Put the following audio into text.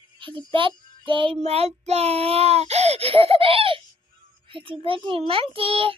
Happy birthday, Mother. Happy birthday, Monty.